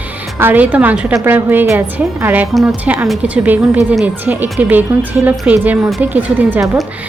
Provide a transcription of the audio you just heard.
আর এই তো মাংসটা প্রায় হয়ে গেছে। আর এখন হচ্ছে আমি কিছু বেগুন ভেজে নিচ্ছি। একটি বেগুন ছিল ফ্রিজের মধ্যে কিছুদিন যাবত।